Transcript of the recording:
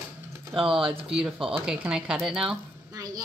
Oh, it's beautiful. Okay, can I cut it now? Not yet.